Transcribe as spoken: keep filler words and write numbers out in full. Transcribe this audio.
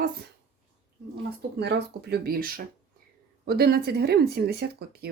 Раз, наступний раз куплю більше. одинадцять гривень сімдесят копійок.